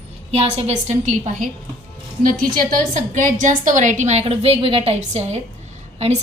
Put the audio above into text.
ह्या अशा western clip आहेत. नथीच्या तर सगळ्यात जास्त व्हरायटी माझ्याकडे वेगवेगळ्या टाईप्सच्या आहेत आणि.